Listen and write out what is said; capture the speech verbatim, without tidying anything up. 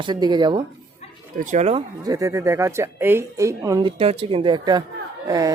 পাশের দিকে যাব। তো চলো, যেতে যেতে দেখা হচ্ছে। এই এই মন্দিরটা হচ্ছে কিন্তু একটা।